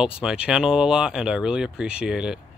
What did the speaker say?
Helps my channel a lot and I really appreciate it.